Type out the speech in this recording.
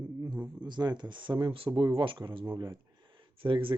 Ну, знаєте, з самим собою важко розмовляти. Це як з